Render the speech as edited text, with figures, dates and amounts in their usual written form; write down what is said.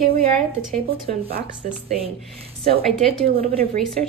Here we are at the table to unbox this thing. So I did do a little bit of research.